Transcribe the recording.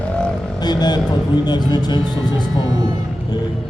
Kolejne podwójne zwycięstwo zespołu.